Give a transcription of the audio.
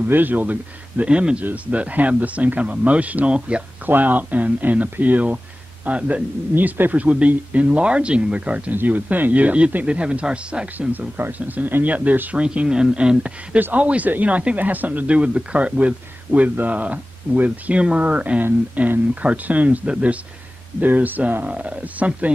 Visual, the images that have the same kind of emotional clout and appeal, that newspapers would be enlarging the cartoons, you would think. You'd think they'd have entire sections of cartoons, and yet they're shrinking, and there's always, I think that has something to do with humor and cartoons, that there's something.